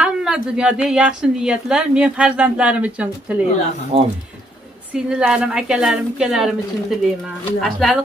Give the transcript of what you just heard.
Hamma dunyoda yaxshi niyatlar men farzandlarim uchun tilayman. Amin. Singillarim, akalarim, ukalarim uchun tilayman. Shularni.